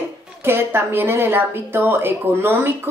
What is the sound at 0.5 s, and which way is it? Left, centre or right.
Speech, right.